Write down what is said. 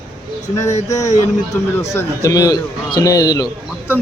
చిన్నది అయితే 8-9 వస్తుంది. 9 చిన్న ఎద్దులు. మొత్తం.